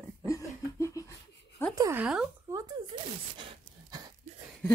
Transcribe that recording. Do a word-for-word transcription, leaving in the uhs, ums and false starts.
What the hell? What is this?